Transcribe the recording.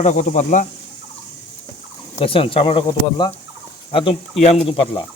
কত পাতলা দেখছেন, চামড়াটা কত পাতলা, একদম ইয়ার মতো পাতলা।